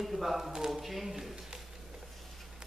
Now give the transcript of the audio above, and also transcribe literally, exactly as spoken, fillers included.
About the world changes.